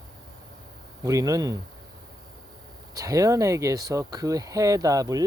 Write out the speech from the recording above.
우리는 자연에게서 그 해답을